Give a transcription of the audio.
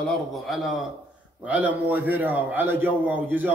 الأرض وعلى مواثرها وعلى جوها، وجزاه.